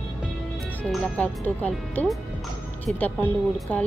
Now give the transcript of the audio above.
So ఇలా కలుపుతూ కలుపుతూ చింతపండు ఉడకాలి.